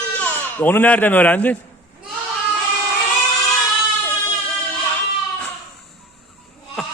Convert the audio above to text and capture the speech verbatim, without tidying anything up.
Onu nereden öğrendin?